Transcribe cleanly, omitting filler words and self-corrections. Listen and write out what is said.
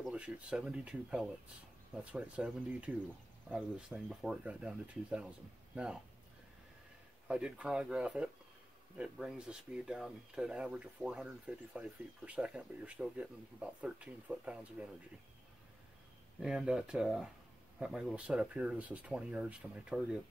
Able to shoot 72 pellets. That's right, 72 out of this thing before it got down to 2,000. Now, I did chronograph it. It brings the speed down to an average of 455 feet per second, but you're still getting about 13 foot-pounds of energy. And at my little setup here, this is 20 yards to my target.